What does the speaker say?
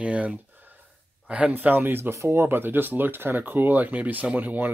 And I hadn't found these before, but they just looked kind of cool, like maybe someone who wanted